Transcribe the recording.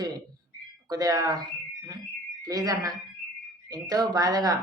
కొద్దిగా ప్లీజ్ అన్న, ఎంతో బాధగా.